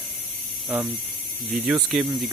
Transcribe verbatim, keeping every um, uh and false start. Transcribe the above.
Ähm, Videos geben, die